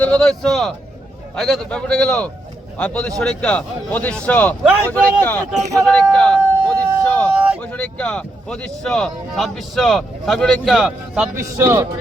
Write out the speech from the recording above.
কত হচ্ছে? আগে ব্যাপারটা গেল। আর 2500 টাকা, 2500, 2500 টাকা, 2500 টাকা, 2500, 2500 টাকা, 2500, 2600, 2600 টাকা, 2600।